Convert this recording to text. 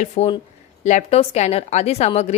Phone, laptop, scanner आदी सामग्री.